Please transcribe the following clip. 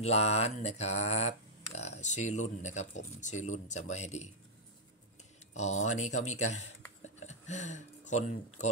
ล้านนะครับ ชื่อรุ่นนะครับผมชื่อรุ่นจำไว้ให้ดี อ๋ออันนี้เขามีการ คน